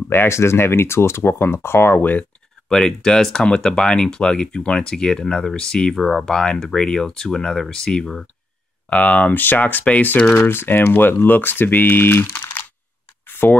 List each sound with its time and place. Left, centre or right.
0.3 s speech: left
2.7 s speech: centre
8.8 s speech: left
10.3 s speech: left
13.3 s a sound: left